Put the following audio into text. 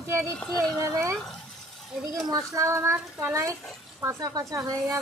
দিয়ে দিচ্ছি এইভাবে। এদিকে মশলাও আমার তলায় কষা কষা হয়ে যাবে।